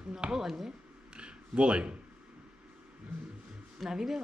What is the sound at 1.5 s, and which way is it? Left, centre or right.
Speech, right.